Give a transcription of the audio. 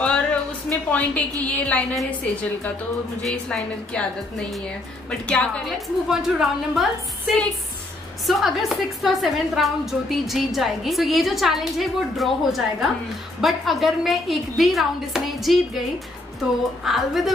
और उसमें पॉइंट है कि ये लाइनर है सेजल का, तो मुझे इस लाइनर की आदत नहीं है, बट क्या करें। Let's move on to round number 6। So अगर 6th और 7th round ज्योति जीत जाएगी तो ये जो चैलेंज है वो ड्रॉ हो जाएगा। बट अगर मैं एक भी राउंड इसमें जीत गई तो I will be the